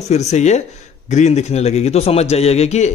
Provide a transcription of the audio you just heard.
फिर से ये ग्रीन दिखने लगेगी। तो समझ जाइएगा कि